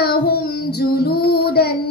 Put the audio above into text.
جلودا.